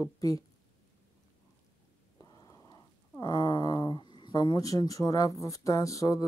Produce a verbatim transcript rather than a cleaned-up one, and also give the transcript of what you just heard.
Топи. А, памучен чорап в тази сода.